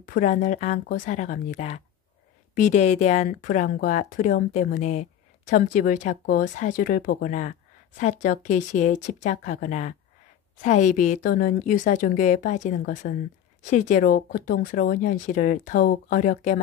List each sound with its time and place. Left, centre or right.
0.0 s speech: left